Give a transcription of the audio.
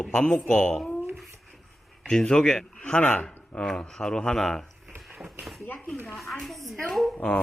밥 먹고 빈속에 하나, 하루 하나. 약인가 알약인가? 새우?